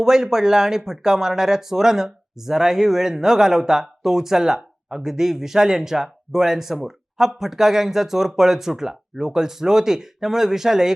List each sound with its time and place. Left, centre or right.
0.0 s speech: centre